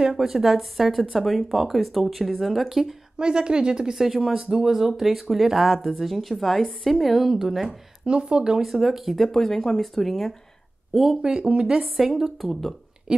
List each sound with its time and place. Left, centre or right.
0.1 s speech: centre
3.2 s speech: right
8.0 s speech: right
8.5 s speech: centre
9.3 s speech: centre
10.9 s speech: centre
12.4 s speech: centre